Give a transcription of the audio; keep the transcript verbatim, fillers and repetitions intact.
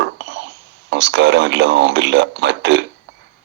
നമസ്കാരമില്ല, നോമ്പില്ല, മറ്റ്.